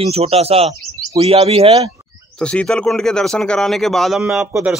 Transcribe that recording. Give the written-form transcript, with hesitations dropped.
छोटा सा कुइया भी है। तो शीतल कुंड के दर्शन कराने के बाद अब मैं आपको दर्शन।